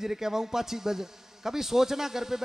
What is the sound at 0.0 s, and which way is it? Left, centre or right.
A man's voice, centre.